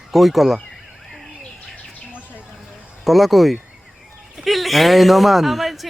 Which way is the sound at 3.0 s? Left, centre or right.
Centre.